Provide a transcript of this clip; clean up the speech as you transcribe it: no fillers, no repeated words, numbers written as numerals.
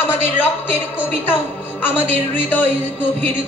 আমাদের রক্তের কবিতা, আমাদের হৃদয়ের গভীর।